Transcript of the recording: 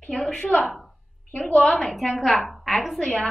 设苹果每千克 x 元。